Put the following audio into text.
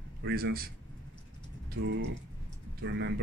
Reasons to remember.